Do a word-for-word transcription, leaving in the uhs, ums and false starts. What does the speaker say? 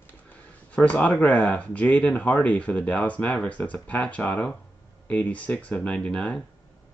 First autograph, Jaden Hardy for the Dallas Mavericks. That's a patch auto, eighty-six of ninety-nine.